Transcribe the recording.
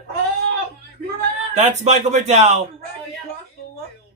Oh, crap! That's Michael McDowell. Right across the line.